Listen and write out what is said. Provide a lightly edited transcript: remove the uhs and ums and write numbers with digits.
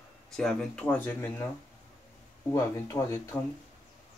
C'est à 23h maintenant ou à 23h30.